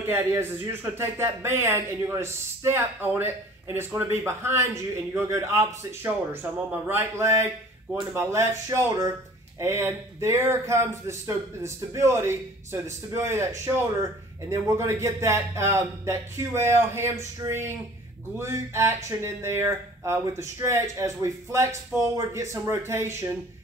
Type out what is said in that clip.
At is you're just going to take that band and you're going to step on it, and it's going to be behind you, and you're going to go to opposite shoulder. So I'm on my right leg, going to my left shoulder, and there comes the stability. So the stability of that shoulder, and then we're going to get that QL hamstring glute action in there with the stretch as we flex forward, get some rotation.